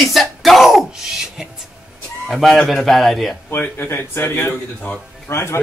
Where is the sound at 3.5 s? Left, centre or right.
Left.